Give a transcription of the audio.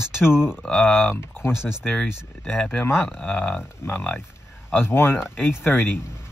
Two coincidence theories that happened in my life. I was born 8:30.